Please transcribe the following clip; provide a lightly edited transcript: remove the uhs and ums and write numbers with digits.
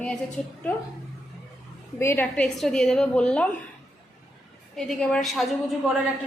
আছে ছোট্ট বেড একটা এক্সট্রা দিয়ে দেবে বললাম। এদিকে আবার সাজুগুজু করার একটা।